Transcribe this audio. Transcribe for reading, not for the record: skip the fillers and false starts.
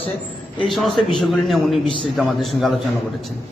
এই সমস্ত বিষয়গুলি নিয়ে উনি বিস্তারিত আমাদের সঙ্গে আলোচনা করেছেন।